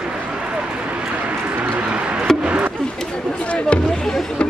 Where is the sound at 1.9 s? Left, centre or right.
Right.